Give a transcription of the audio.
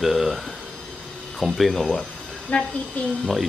The complaint of what? Not eating. Not eating.